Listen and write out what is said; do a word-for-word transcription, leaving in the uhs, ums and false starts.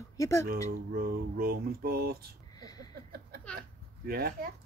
Your boat. Row, row, Roman's boat. Yeah? Yeah.